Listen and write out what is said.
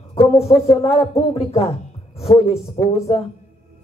Como funcionária pública, foi esposa.